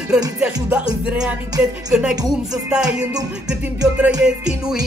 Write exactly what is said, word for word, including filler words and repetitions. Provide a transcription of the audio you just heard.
Răniți aș da, îți reamintesc că n-ai cum să stai în drum, cât timp eu trăiesc chinuit.